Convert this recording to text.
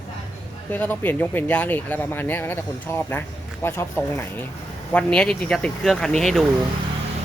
เพื่อนก็ต้องเปลี่ยนยงเปลี่ยนยางอีกอะไรประมาณนี้แล้วแต่คนชอบนะ ว่าชอบทรงไหน วันนี้จริงๆจะติดเครื่องคันนี้ให้ดู